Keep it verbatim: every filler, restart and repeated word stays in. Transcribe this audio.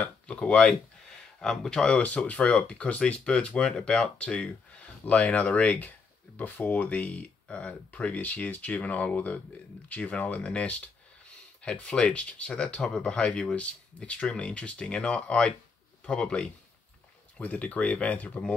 Look away, um, which I always thought was very odd because these birds weren't about to lay another egg before the uh, previous year's juvenile or the juvenile in the nest had fledged. So that type of behaviour was extremely interesting, and I, I probably, with a degree of anthropomorphism,